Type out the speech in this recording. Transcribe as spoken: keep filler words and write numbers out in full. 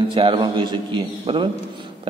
ચાર પણ કહી શકીએ, બરાબર.